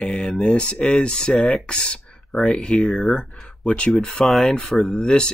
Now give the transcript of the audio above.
And this is 6 right here. What you would find for this